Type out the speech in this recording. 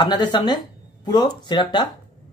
আপনাদের সামনে পুরো সেটআপটা।